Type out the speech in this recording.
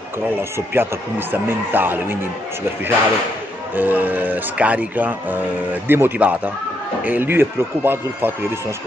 Crolla soppiatta dal punto di vista mentale, quindi superficiale, scarica, demotivata, e lui è preoccupato sul fatto che visto una